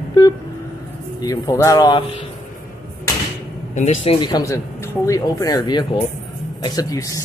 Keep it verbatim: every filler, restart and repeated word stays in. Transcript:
Boop. You can pull that off. And this thing becomes a totally open air vehicle, except you